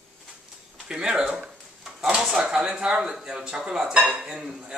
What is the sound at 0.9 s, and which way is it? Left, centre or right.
Speech, centre.